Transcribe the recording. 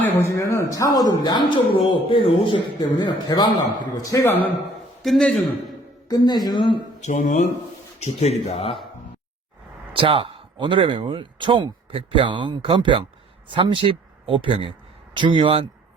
보시면은 창호들 양쪽으로 빼놓으셨기 때문에 개방감 그리고 채광은 끝내주는 전원 주택이다. 자, 오늘의 매물 총 100평, 건평 35평의 중요한